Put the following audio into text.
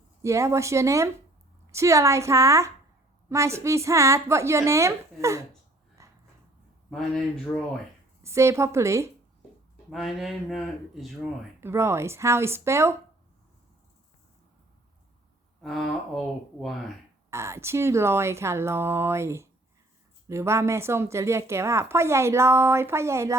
Yeah, what's your name? ชื่ออะไรคะ My sweetheart, what your name? Yes. My name's Roy. Say properly. My name now is Roy. Roy. How is spell? Roy. ชื่อลอยค่ะลอย หรือว่าแม่ส้มจะเรียกแกว่า พ่อใหญ่ลอย พ่อใหญ่ล